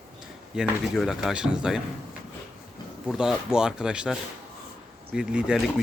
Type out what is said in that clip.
Yeni bir videoyla karşınızdayım. Burada bu arkadaşlar bir liderlik